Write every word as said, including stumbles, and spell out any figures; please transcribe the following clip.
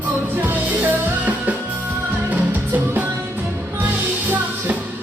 โอ้ใจเอ๋ยทำไมจะไม่จำ